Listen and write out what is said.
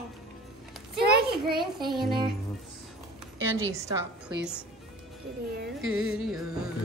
There's like a green thing in there. Angie, stop, please. Gideon. Gideon.